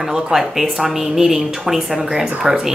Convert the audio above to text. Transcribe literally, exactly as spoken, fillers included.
Gonna look like based on me needing twenty-seven grams of protein.